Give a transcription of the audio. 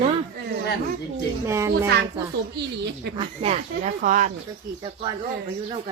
แม่นจริง แม่น ผู้สร้าง แม่นจ้ะ ผู้สมอีหลี อ่ะแม่นคร ตะกี้ตะก้อนโอ้ไปอยู่นำกัน